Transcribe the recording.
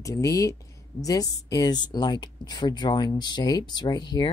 Delete. This is like for drawing shapes right here.